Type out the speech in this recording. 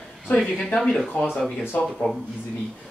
So if you can tell me the cause, we can solve the problem easily.